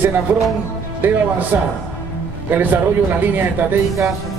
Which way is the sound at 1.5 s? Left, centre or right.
Right.